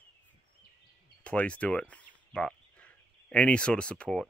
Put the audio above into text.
please do it. But any sort of support.